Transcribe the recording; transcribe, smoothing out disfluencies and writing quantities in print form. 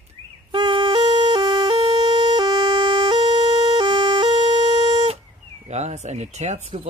Ja, ist eine Terz geworden.